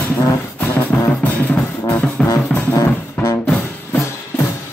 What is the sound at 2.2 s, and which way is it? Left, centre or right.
Music, centre.